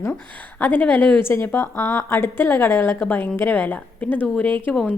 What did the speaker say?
അതിന്റെ വില ചോദിച്ചു കഴിഞ്ഞപ്പോൾ ആ അടുത്തുള്ള കടകളിലൊക്കെ ഭയങ്കര വില. പിന്നെ ദൂരേക്ക് പോകും.